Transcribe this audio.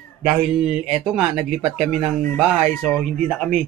Dahil eto nga, naglipat kami ng bahay, so hindi na kami